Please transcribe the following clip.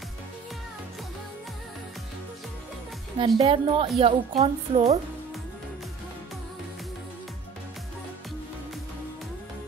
Ngan ber noh ïa u corn flour.